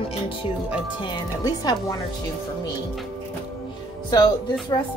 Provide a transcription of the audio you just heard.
Into a tin, at least have one or two for me. So this recipe.